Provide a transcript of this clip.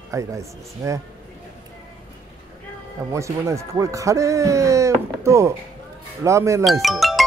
はい、ライスですね。申し分ないです。これカレーとラーメンライス。